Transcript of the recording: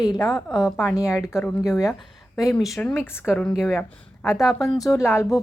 पाणी ॲड करून घेऊया व हे मिश्रण मिक्स करून घेऊया. आता आपण जो लाल.